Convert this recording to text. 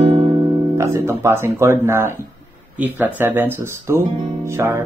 Tapos itong passing chord na E flat 7 sus 2 sharp.